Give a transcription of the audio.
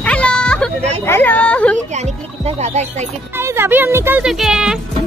Hello hello, जाने के लिए कितना ज्यादा एक्साइटेड। अभी हम निकल चुके हैं।